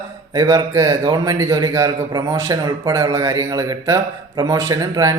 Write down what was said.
ഇവർക്ക് ഗവൺമെൻറ് ജോലിക്കാർക്ക് പ്രൊമോഷൻ ഉൾപ്പെടെയുള്ള കാര്യങ്ങൾ കിട്ടും. പ്രൊമോഷനും.